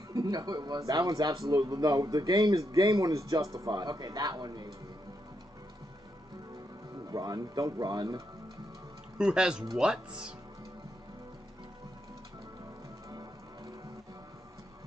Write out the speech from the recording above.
No, it wasn't. That one's absolutely no. The game one is justified. Okay, that one maybe. Run. Don't run. Who has what?